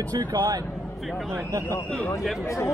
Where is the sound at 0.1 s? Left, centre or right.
Right.